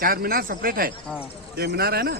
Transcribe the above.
चार मीनार सेपरेट है। हाँ। ये मीनार है ना।